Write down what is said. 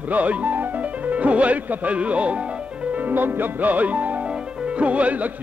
Avrai quel capello, non ti avrai quella.